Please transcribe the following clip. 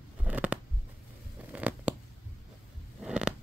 (no speech)